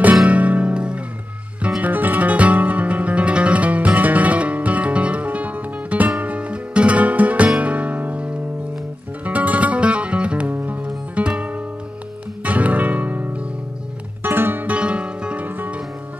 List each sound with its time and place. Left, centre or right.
0.0 s music: right
1.8 s music: right
14.2 s music: right
14.7 s music: right
15.4 s music: right